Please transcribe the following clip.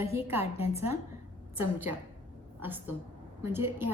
दही काढण्याचा चमचा असतो. म्हणजे.